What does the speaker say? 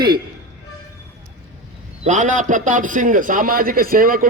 రాణా ప్రతాప్ సింగ్ సామాజిక సేవకుడు.